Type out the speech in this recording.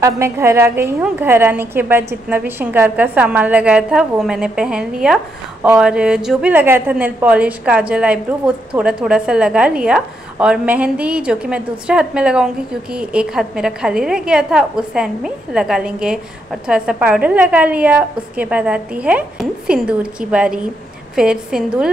अब मैं घर आ गई हूँ। घर आने के बाद जितना भी श्रृंगार का सामान लगाया था वो मैंने पहन लिया और जो भी लगाया था नेल पॉलिश, काजल, आईब्रो वो थोड़ा थोड़ा सा लगा लिया। और मेहंदी जो कि मैं दूसरे हाथ में लगाऊंगी क्योंकि एक हाथ मेरा खाली रह गया था, उस हैंड में लगा लेंगे। और थोड़ा सा पाउडर लगा लिया। उसके बाद आती है सिंदूर की बारी। फिर सिंदूर।